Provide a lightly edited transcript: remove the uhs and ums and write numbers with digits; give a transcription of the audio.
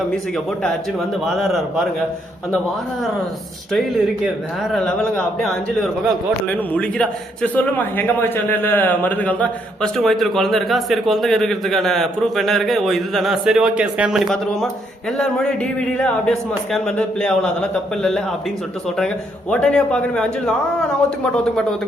மியூசிக்கை போட்டு அர்ஜுன் வந்து வாதாடுறாரு பாருங்க. அந்த வாதாடுற ஸ்டைல் இருக்கே வேற லெவலுங்க. அப்படியே அஞ்சலி ஒரு பக்கம் கோட்டில் முழிக்கிறா. சரி சொல்லுமா, எங்கம்மா சென்னையில் மருந்துகள் தான் ஃபர்ஸ்ட் வயிற்றுல குழந்தை இருக்கா? சரி குழந்தை இருக்கிறதுக்கான ப்ரூஃப் என்ன இருக்கு? ஓ இதுதானா, சரி ஓகே ஸ்கேன் பண்ணி பார்த்துருவோமா. எல்லாரும் முன்னாடியும் டிவிடியில் அப்படியே சும்மா ஸ்கேன் பண்ணுறது ப்ளே ஆகலாம், அதெல்லாம் தப்பு இல்லை அப்படின்னு சொல்லிட்டு சொல்றாங்க. உடனே பார்க்கணுமே அஞ்சலி நான் ஒத்துக்க மாட்டேன் ஒத்துக்க மாட்டேன் ஒத்துக்க.